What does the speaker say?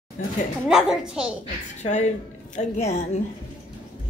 Okay. Another take. Let's try it again.